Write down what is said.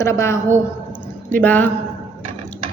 Trabaho, 'di ba?